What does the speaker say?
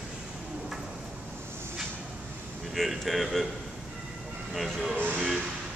You got your Cabot. Nice little OD.